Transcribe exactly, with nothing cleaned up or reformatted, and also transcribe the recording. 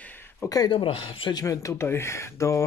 Ok, dobra, przejdźmy tutaj do